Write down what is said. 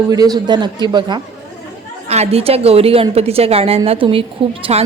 व्हिडिओसुद्धा नक्की बघा. आधीच्या गौरी गणपतीच्या गाण्यांना तुम्ही खूप छान.